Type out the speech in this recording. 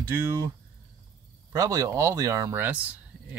Do probably all the armrests.